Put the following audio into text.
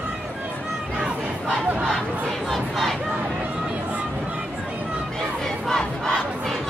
This is what democracy looks like. This is what democracy.